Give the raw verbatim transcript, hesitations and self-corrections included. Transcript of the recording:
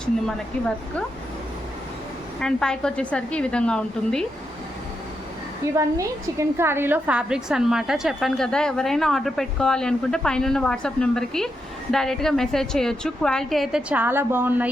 వచ్చింది మనకి work. And పైకి వచ్చేసరికి ఈ విధంగా ఉంటుంది. ఇవన్నీ చికెన్ కారీలో ఫ్యాబ్రిక్స్ అనమాట. చెప్పాను కదా, ఎవరైనా ఆర్డర్ పెట్టుకోవాలి అనుకుంటే పైన ఉన్న వాట్సాప్ నెంబర్కి డైరెక్ట్గా మెసేజ్ చేయొచ్చు. క్వాలిటీ అయితే చాలా బాగున్నాయి.